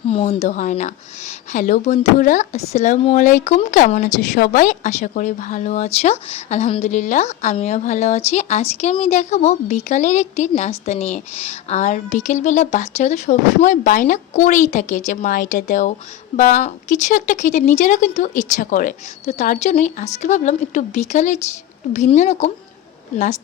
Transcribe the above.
মন্দ হয় না। হ্যালো বন্ধুরা, আসসালামু আলাইকুম। কেমন আছো সবাই? আশা করি ভালো আছো। আলহামদুলিল্লাহ, আমিও ভালো আছি। আজকে আমি দেখাবো বিকালের একটি নাস্তা নিয়ে। আর বিকেলবেলা বাচ্চারা তো সবসময় বায়না করেই থাকে যে মা এটা দাও বা কিছু একটা খেতে নিজেরা কিন্তু ইচ্ছা করে। তো তার জন্যই আজকে ভাবলাম একটু বিকালে একটু ভিন্ন রকম নাস্তা।